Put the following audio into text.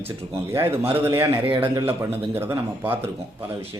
இருக்கோம் இல்லையா? இது மறுதலையாக நிறைய இடங்களில் பண்ணுதுங்கிறத நம்ம பார்த்துருக்கோம் பல விஷயங்கள்.